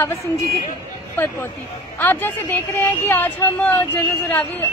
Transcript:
सिंह जी की परपोती। आप जैसे देख रहे हैं कि आज हम जनरल